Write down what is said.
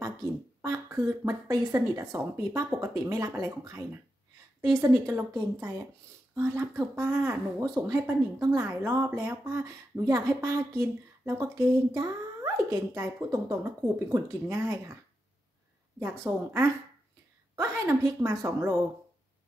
ป้ากิน ป้าคือมันตีสนิทอะ2 ปีป้าปกติไม่รับอะไรของใครนะ ตีสนิทจนเราเกรงใจอะ รับเถอะป้าหนูส่งให้ป้าหนิงตั้งหลายรอบแล้วป้าหนูอยากให้ป้ากินแล้วก็เกรงใจ เกรงใจพูดตรงๆนะครูเป็นคนกินง่ายค่ะ อยากส่งอะ ก็ให้น้ำพริกมา2 โล